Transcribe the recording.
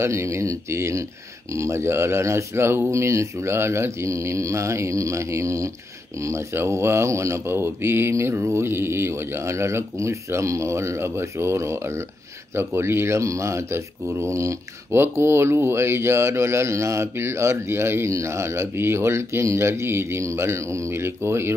من طين ثم جعل نسله من سلالة من ماء مهين ثم سواه ونفخ فيه من روحه وجعل لكم السمع والأبصار قليلا ما تشكرون. وقالوا أئذا ضللنا في الأرض أئنا لفي خلق جديد بل هم بلقاء.